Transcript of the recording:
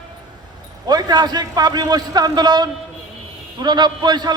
ঐতিহাসিক বাবরি মসজিদ আন্দোলন 94 সালে।